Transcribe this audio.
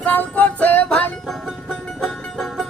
করছে ভাই।